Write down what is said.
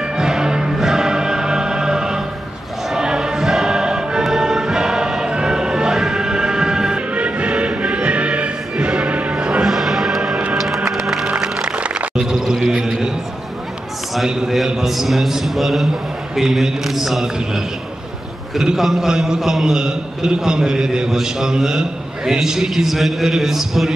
Protokol üyeleri, saygıdeğer basın mensupları, kıymetli misafirler. Kırıkhan Kaymakamlığı, Kırıkhan Belediye Başkanlığı, Gençlik Hizmetleri ve Spor